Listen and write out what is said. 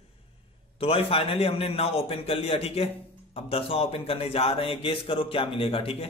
तो भाई फाइनली हमने 9 ओपन कर लिया, ठीक है। अब 10वां ओपन करने जा रहे हैं, गेस करो क्या मिलेगा, ठीक है।